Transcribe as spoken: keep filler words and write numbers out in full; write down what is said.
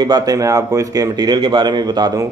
बातें मैं आपको इसके मटेरियल के बारे में बता दूं।